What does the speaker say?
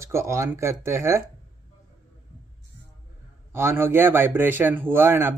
इसको ऑन करते हैं, ऑन हो गया, वाइब्रेशन हुआ एंड आप